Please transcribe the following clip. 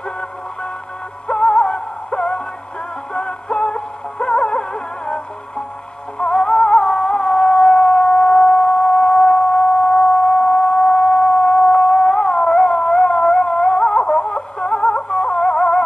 Beni sen terk edeceksin.